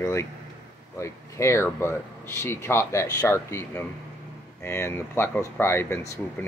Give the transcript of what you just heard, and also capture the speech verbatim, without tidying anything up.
Really like care, but she caught that shark eating them, and the pleco's probably been swooping.